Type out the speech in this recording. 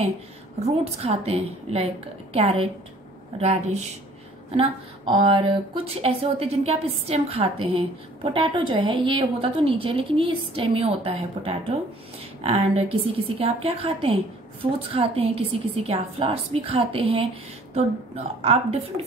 हैं? रूट्स खाते हैं, like carat, radish, है ना। और कुछ ऐसे होते हैं जिनके आप स्टेम खाते हैं। पोटैटो जो है ये होता तो नीचे, लेकिन ये स्टेम ही होता है पोटैटो। एंड किसी किसी के आप क्या खाते हैं? फ्रूट्स खाते हैं, किसी किसी के आप फ्लावर्स भी खाते हैं। तो आप डिफरेंट।